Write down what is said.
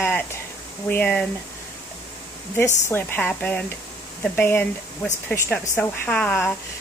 When this slip happened, the band was pushed up so high.